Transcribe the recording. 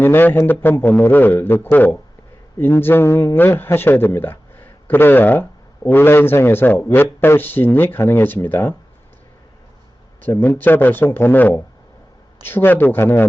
본인의 핸드폰 번호를 넣고 인증을 하셔야 됩니다. 그래야 온라인상에서 웹발신이 가능해집니다. 자, 문자 발송 번호 추가도 가능한.